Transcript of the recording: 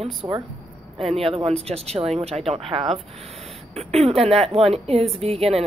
Soar, and the other one's Just Chilling, which I don't have. And that one is vegan and